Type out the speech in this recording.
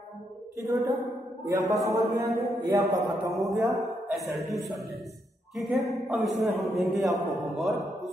ठीक है बेटा, ये आपका समझ में आ गया, ये आपका खत्म हो गया असर्टिव सेंटेंस। ठीक है, अब इसमें हम देंगे आपको होमवर्क।